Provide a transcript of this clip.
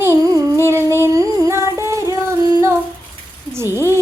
നിന്നിൽ നിന്നടരുന്നു.